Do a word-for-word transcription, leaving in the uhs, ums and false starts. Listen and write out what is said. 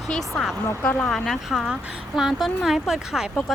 ที่ สาม มกรานะคะ ร้านต้นไม้เปิดขายปก